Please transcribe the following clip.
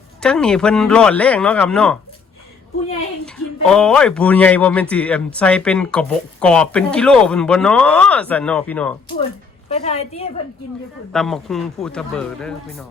จังนี่เพิ่นร้อนแรงเนาะครับเนาะ ผู้ใหญ่กิน โอ้ยผู้ใหญ่บ่แม่นสิใส่เป็นกระบอกกรอบเป็นกิโลเพิ่นบ่เนาะซั่นเนาะพี่น้อง พุ่นไปถ่ายที่เพิ่นกินอยู่พุ่น ตำบักหุ่งภูทับเบิกเด้อพี่น้อง